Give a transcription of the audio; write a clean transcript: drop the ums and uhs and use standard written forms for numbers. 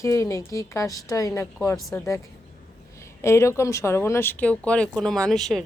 নেই কি কাজটাই না করছে দেখে। এইরকম সর্বনাশ কেউ করে কোনো মানুষের?